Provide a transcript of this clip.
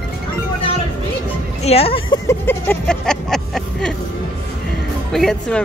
I'm $4 rich. Yeah. We got some.